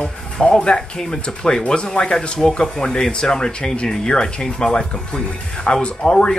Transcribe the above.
All that came into play. It wasn't like I just woke up one day and said, I'm going to change in a year. I changed my life completely. I was already